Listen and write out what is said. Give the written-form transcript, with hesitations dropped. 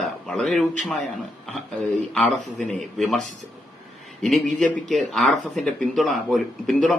വളരെ രൂക്ഷമായാണ് RSSനെ വിമർശിച്ചത്. ഇനി BJPക്ക് RSSന്റെ പിന്തുണ.